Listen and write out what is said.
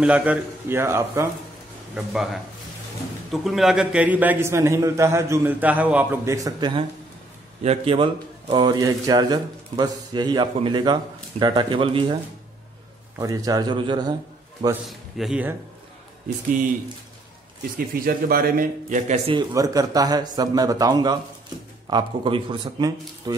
मिलाकर यह आपका डब्बा है। तो कुल मिलाकर कैरी बैग इसमें नहीं मिलता है, जो मिलता है वो आप लोग देख सकते हैं। यह केबल और यह एक चार्जर, बस यही आपको मिलेगा। डाटा केबल भी है और ये चार्जर उर्जर है, बस यही है। इसकी फीचर के बारे में यह कैसे वर्क करता है सब मैं बताऊंगा आपको कभी फुर्सत में। तो।